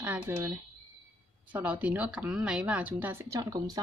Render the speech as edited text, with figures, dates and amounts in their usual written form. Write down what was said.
AG này. Sau đó tí nữa cắm máy vào chúng ta sẽ chọn cổng sau.